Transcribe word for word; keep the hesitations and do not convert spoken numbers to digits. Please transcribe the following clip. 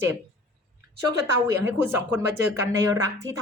จ็บ โชคชะตาเหวี่ยงให้คุณสองคนมาเจอกันในรักที่